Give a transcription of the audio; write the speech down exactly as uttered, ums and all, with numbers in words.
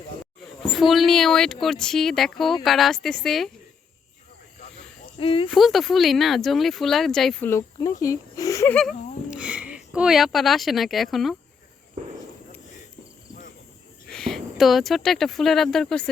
ফুল নিয়ে ওয়েট করছি, দেখো কারা আসতেছে। ফুল তো ফুলই না, জঙ্গলি ফুল আর যাই ফুলুক নাকি। কই আপার আসে নাকি এখনো? তো ছোট্ট একটা ফুলের আবদার করছে।